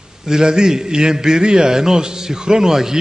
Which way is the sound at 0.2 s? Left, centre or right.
Right.